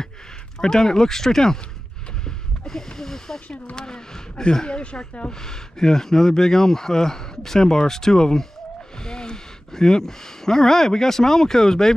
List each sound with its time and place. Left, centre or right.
0.6 s speech: centre
2.2 s a sound: centre
3.7 s speech: left
5.3 s speech: centre